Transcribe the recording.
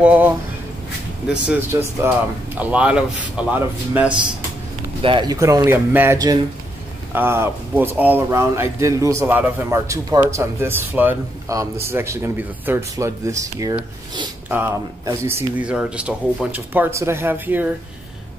Wall. This is just a lot of mess that you could only imagine was all around. I did lose a lot of MR2 parts on this flood. This is actually going to be the third flood this year. As you see, these are just a whole bunch of parts that I have here.